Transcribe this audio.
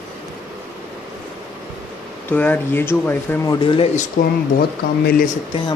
तो यार ये जो वाईफाई मॉड्यूल है इसको हम बहुत काम में ले सकते हैं।